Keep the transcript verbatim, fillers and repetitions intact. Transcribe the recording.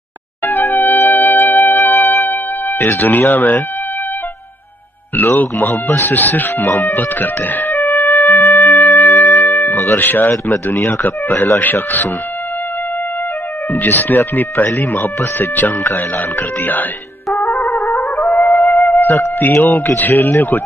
इस दुनिया में लोग मोहब्बत से सिर्फ मोहब्बत करते हैं, मगर शायद मैं दुनिया का पहला शख्स हूं जिसने अपनी पहली मोहब्बत से जंग का ऐलान कर दिया है। सख्तियों के झेलने को।